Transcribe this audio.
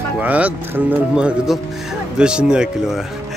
وعاد دخلنا الماكدو باش ناكلوها.